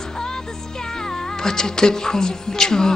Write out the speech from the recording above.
Բայց այդ դեպքում ինչու։